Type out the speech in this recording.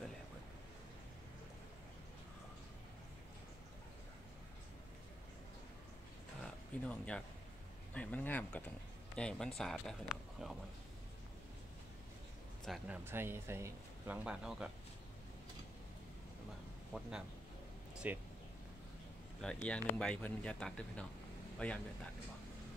แล้วเพิ่น ถ้าพี่น้องอยากให้มันงามก็ต้องอย่าให้มันสาดนะพี่น้อง เอามันสาดน้ำใส่หลังบ้านเฮาก็ มาหดน้ำเสร็จ แล้วอีกอย่างหนึ่งใบเพิ่นอย่าตัดเด้อพี่น้อง พยายามอย่าตัดเด้อ